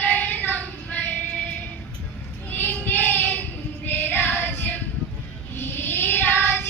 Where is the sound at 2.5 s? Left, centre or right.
Left.